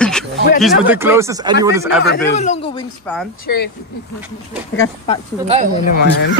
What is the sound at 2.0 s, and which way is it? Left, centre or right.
Speech, left.